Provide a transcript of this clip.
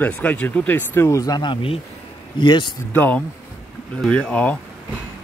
Słuchajcie, tutaj z tyłu za nami jest dom. O.